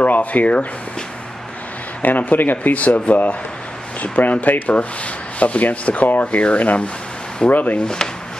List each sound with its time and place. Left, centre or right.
0.0 s speech: left
2.0 s speech: left
6.2 s speech: left
7.4 s speech: centre